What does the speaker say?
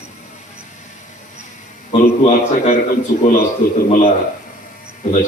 परंतु आजचा कार्यक्रम चुकवला असतो तर मला कदाचित.